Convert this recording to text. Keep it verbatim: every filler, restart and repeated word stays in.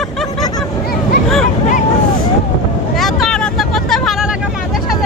এত আনন্দ করতে ভালো লাগে মাঝে সাঝে।